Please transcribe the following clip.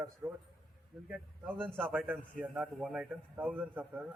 Road. You'll get thousands of items here, not one item, thousands of items.